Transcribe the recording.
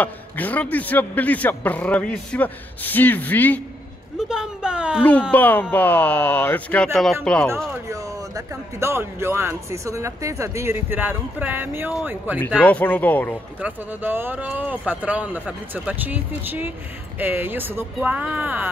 Grandissima, bellissima, bravissima Silvi Lubamba! Lubamba! E scatta l'applauso. Da Campidoglio, anzi, sono in attesa di ritirare un premio in qualità Microfono d'oro. Microfono d'oro, patron Fabrizio Pacifici. E io sono qua.